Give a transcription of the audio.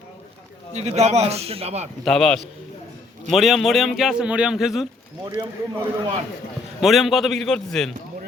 এটি দাবাস। দাবাস। মরিয়ম, মরিয়ম কি আছে? মরিয়ম খেজুর? মরিয়ম 2, মরিয়ম 1। মরিয়ম কত বিক্রি করতেছেন?